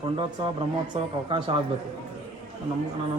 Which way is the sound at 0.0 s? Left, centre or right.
Centre.